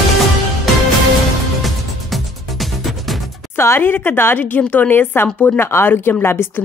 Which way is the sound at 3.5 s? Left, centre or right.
Left.